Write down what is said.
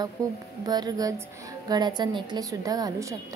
खूप भरगच्च गळ्याचा नेकलेससुद्धा घालू शकता.